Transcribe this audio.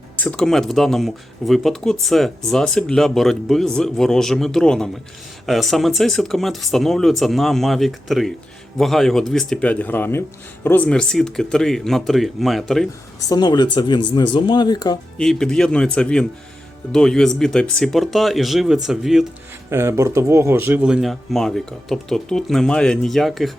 Сіткомет в даному випадку — це засіб для боротьби з ворожими дронами. Саме цей сіткомет встановлюється на Mavic 3. Вага його 205 грамів, розмір сітки 3 на 3 метри. Встановлюється він знизу Mavic і під'єднується він до USB Type-C порта і живиться від бортового живлення Mavic. Тобто тут немає ніяких